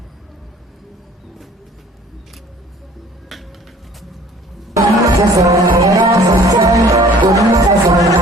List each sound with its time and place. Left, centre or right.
4.7 s music: right